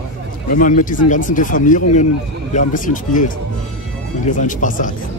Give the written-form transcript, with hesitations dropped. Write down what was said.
Wenn man mit diesen ganzen Diffamierungen ja ein bisschen spielt und hier seinen Spaß hat.